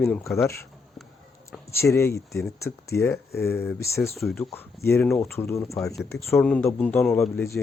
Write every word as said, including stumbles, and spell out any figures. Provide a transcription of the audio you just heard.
Milim kadar içeriye gittiğini, tık diye e, bir ses duyduk. Yerine oturduğunu fark ettik. Sorunun da bundan olabileceğini.